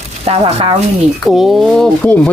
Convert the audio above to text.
ตาผาขาวอยู่นี่ โอ้ ภูมิ